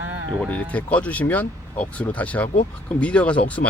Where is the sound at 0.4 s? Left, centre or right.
Centre.